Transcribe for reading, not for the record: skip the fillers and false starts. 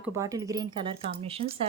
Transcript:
Bottle green colour combination.